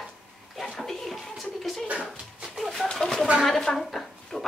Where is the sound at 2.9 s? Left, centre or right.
Centre.